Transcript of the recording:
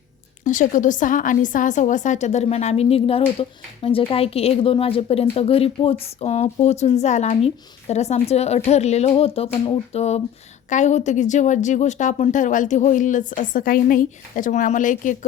शक्यतो 6 आणि 6, 6:15च्या दरम्यान आम्ही निघणार होतो. म्हणजे काय की 1-2 वाजेपर्यंत घरी पोहोचून जाल आम्ही, तर असं आमचं ठरलेलं होतं. पण काय होतं की जेव्हा जी गोष्ट आपण ठरवाल ती होईलच असं काही नाही. त्याच्यामुळे आम्हाला एक एक.